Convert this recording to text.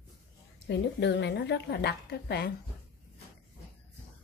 Vì nước đường này nó rất là đặc các bạn.